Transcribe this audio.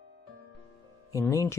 In